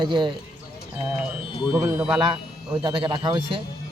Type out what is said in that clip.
এই যে গোবিন্দবালা ওই দাদাকে রাখা হয়েছে।